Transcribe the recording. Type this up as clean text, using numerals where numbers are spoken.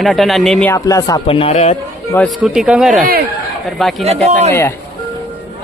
नटना नेहमी आपला सापडणार बस स्कूटी कंगर तर बाकी ना त्या या.